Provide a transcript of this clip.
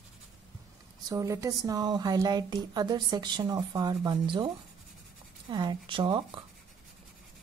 So let us now highlight the other section of our Bunzo. Add chalk.